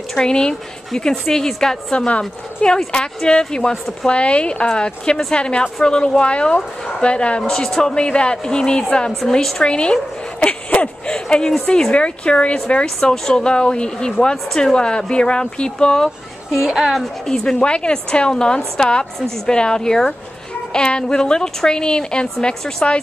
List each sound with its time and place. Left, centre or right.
0.2 s speech: centre
2.0 s speech: left
9.3 s speech: centre
9.6 s speech: centre
12.8 s speech: centre
16.4 s a woman's voice: centre
17.3 s speech: centre